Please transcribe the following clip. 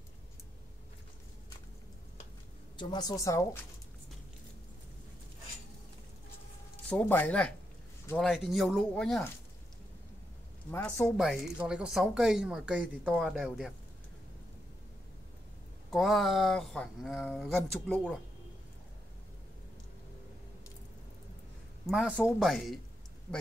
Cho mã số 6. Số 7 này. Giò này thì nhiều lụ quá nhá. Mã số 7, giò này có 6 cây nhưng mà cây thì to đều đẹp. Có khoảng gần chục lụ rồi. Mã số 7.